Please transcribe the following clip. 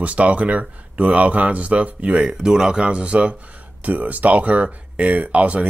Was stalking her, doing all kinds of stuff. You ain't doing all kinds of stuff to stalk her, and all of a sudden